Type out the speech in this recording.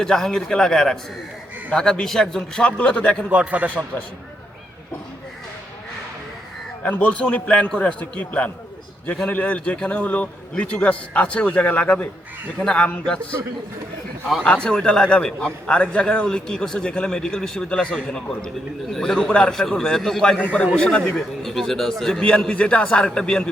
জাহাঙ্গীরকে লাগায় রাখছে। ঢাকা 20-এ একজন, সবগুলো তো দেখেন গডফাদার সন্ত্রাসী। এখন বলছে উনি প্ল্যান করে আসছে, কি প্ল্যান? যেখানে যেখানে হলো লিচু গাছ আছে ওই জায়গায় লাগাবে, যেখানে আম গাছ আছে ওইটা লাগাবে। আরেক জায়গায় উনি কি করছে, যেখানে মেডিকেল বিশ্ববিদ্যালয় আছে ওইখানে করবে, ওটার উপরে আরেকটা করবে। তো কয়েকদিন পরে ঘোষণা দিবে যে বিএনপি যেটা আছে আরেকটা বিএনপি।